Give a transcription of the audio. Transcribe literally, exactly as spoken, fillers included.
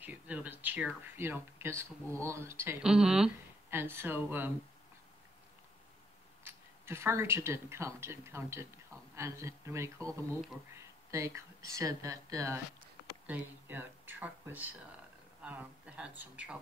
There was a chair, you know, against the wall and the table. Mm-hmm. And, and so um, the furniture didn't come, didn't come, didn't come. And, and when he called them over, they said that uh, the uh, truck was, uh, uh, had some trouble.